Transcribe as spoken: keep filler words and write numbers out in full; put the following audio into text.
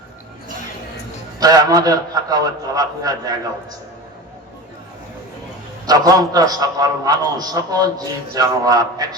তাই আমাদের থাকা ও চলাফেরার জায়গা হচ্ছে। তখন তো সকল মানুষ, সকল জীব জানোয়ার এক।